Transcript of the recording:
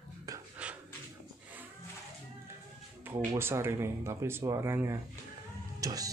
Besar ini, tapi suaranya jos.